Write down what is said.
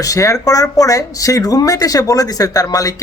Share করার পরে সেই রুমমেট এসে বলে দিছে তার মালিককে।